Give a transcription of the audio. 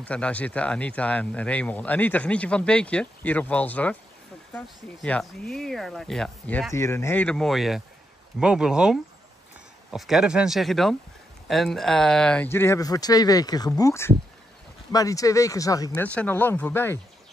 En daar zitten Anita en Raymond. Anita, geniet je van het beekje hier op Walsdorf? Fantastisch, ja. Dat is heerlijk. Ja, je hebt hier een hele mooie mobile home. Of caravan zeg je dan. En jullie hebben voor 2 weken geboekt. Maar die 2 weken zag ik net, zijn al lang voorbij.